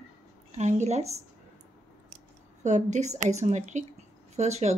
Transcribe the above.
Angle as for this isometric, first you are